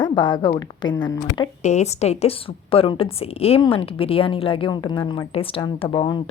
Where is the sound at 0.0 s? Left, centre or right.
Centre.